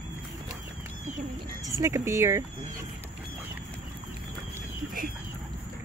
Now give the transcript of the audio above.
Just like a beer.